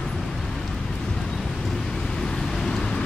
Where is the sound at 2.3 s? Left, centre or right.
Centre.